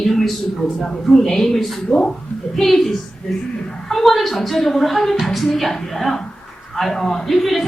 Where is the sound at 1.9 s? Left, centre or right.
Centre.